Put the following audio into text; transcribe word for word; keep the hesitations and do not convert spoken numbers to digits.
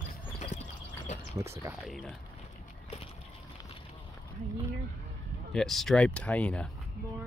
Looks like a hyena. Hyena? Yeah, striped hyena.